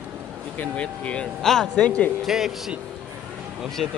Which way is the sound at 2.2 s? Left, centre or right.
Centre.